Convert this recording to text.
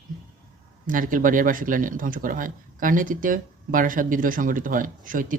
নারকেলবাড়িয়ার বাসিকলা ধ্বংস করা হয়। কার নেতৃত্বে বারাসাত বিদ্রোহ সংগঠিত হয়? শহীদ।